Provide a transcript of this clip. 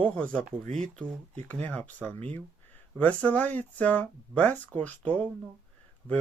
Заповіту і книга Псалмів висилається безкоштовно.